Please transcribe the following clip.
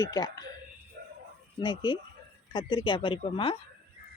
இன்னைக்கு கத்திரிக்காய் பறிப்போமா?